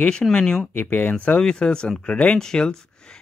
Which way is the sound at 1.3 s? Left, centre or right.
Centre.